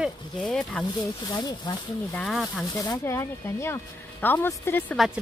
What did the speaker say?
이제 방제의 시간이 왔습니다. 방제를 하셔야 하니까요. 너무 스트레스 받지.